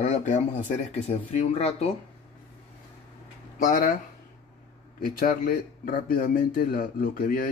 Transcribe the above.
Ahora lo que vamos a hacer es que se enfríe un rato para echarle rápidamente lo que había